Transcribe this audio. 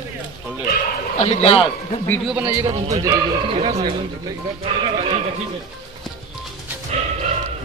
अजीत भाई वीडियो बनाइएगा तो हमको दे दीजिएगा, ठीक है? ठीक है।